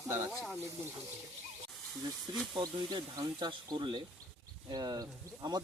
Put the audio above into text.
দাঁড়াচ্ছে। যে শ্রী পদ্ধতিতে ধান চাষ করলে আমাদের।